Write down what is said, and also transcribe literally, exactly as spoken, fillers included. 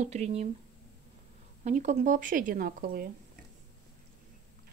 Внутренним. Они как бы вообще одинаковые.